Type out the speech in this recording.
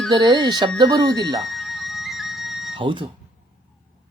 ಇದ್ದರೆ ಶಬ್ದ ಬರುವುದಿಲ್ಲ. ಹೌದು.